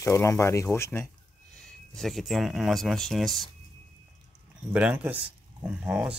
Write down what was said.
Que é o lambari roxo, né? Esse aqui tem umas manchinhas brancas com rosa.